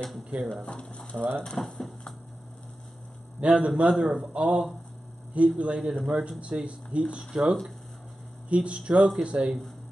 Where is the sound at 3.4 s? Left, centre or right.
Right.